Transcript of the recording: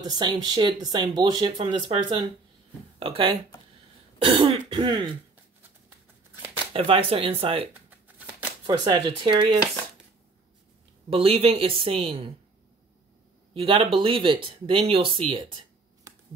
The same shit, the same bullshit from this person. Okay. Advice or insight for Sagittarius. Believing is seeing. You got to believe it, then you'll see it.